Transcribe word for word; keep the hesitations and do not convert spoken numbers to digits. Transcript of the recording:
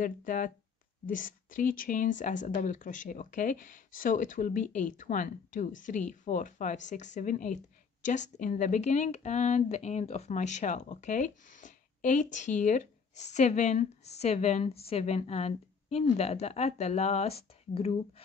That this three chains as a double crochet. Okay, so it will be eight, one, two, three, four, five, six, seven, eight, just in the beginning and the end of my shell. Okay, eight here, seven, seven, seven, and in the, the at the last group.